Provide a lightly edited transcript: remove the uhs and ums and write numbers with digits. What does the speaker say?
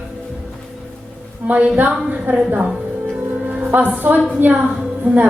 Майдан ридав, а сотня в небо.